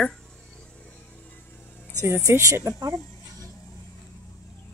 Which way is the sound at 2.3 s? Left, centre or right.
Right.